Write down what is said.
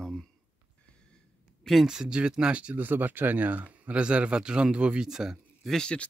519 do zobaczenia. Rezerwat Żądłowice. 204.